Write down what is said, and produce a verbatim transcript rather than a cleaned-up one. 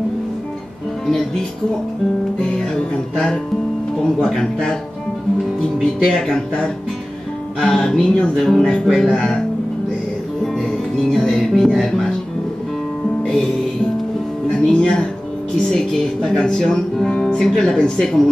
En el disco eh, hago cantar, pongo a cantar, invité a cantar a niños de una escuela de, de, de niñas de Viña del Mar. Eh, las niñas, quise que esta canción, siempre la pensé como